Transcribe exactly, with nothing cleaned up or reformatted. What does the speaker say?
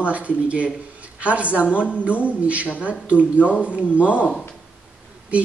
وقتی می‌گه هر زمان نو می‌شود دنیا و ما.